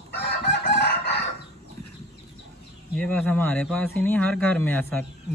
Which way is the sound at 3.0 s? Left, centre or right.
Centre.